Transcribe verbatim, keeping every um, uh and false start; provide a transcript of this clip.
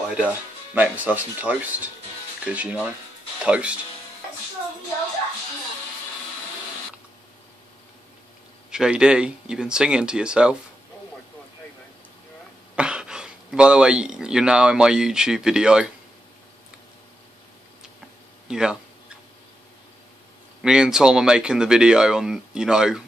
I'd uh, make myself some toast, because you know, toast. J D, you've been singing to yourself. Oh my god, hey mate, you alright? By the way, you're now in my YouTube video. Yeah. Me and Tom are making the video on, you know,